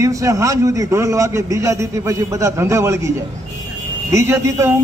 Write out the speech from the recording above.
દિવસે સાંજ સુધી ઢોલ વાગે, બીજા દીથી પછી બધા ધંધે વળગી જાય. બીજે દી તો.